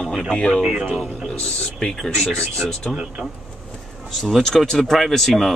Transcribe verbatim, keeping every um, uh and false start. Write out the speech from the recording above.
Want to be over the, the speaker system. So let's go to the privacy mode.